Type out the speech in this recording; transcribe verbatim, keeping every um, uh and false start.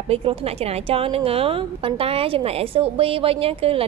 ពីគ្រោះថ្នាក់ចរាចរណ៍ហ្នឹងហ៎។ ប៉ុន្តែចំណែកឯស៊ូប៊ីវិញគឺ